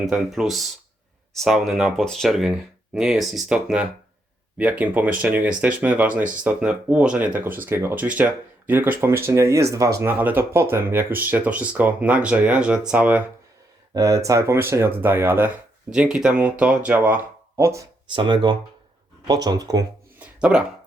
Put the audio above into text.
Ten plus sauny na podczerwień. Nie jest istotne, w jakim pomieszczeniu jesteśmy, ważne jest istotne ułożenie tego wszystkiego. Oczywiście wielkość pomieszczenia jest ważna, ale to potem, jak już się to wszystko nagrzeje, że całe pomieszczenie oddaje, ale dzięki temu to działa od samego początku. Dobra.